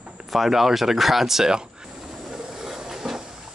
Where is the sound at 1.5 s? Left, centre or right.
Centre.